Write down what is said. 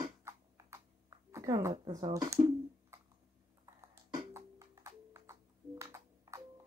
I kind of like this house.